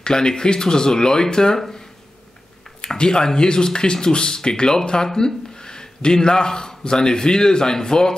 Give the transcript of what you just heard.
Kleine Christus, also Leute, die an Jesus Christus geglaubt hatten, die nach seiner Wille, sein Wort,